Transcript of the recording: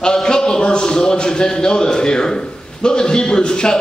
A couple of verses I want you to take note of here. Look at Hebrews chapter